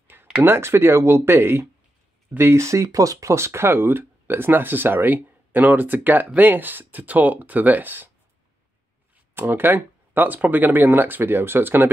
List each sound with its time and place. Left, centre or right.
0.1 s speech: right
9.3 s speech: right